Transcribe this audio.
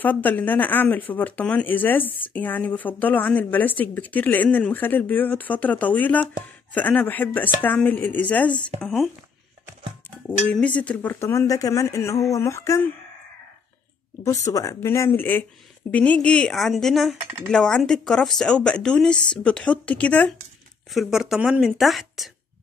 بفضل ان أنا اعمل في برطمان ازاز، يعني بفضله عن البلاستيك بكتير لأن المخلل بيقعد فترة طويلة، فأنا بحب استعمل الازاز اهو. وميزة البرطمان ده كمان ان هو محكم. بصوا بقى بنعمل إيه، بنيجي عندنا لو عندك كرفس أو بقدونس بتحط كده في البرطمان من تحت.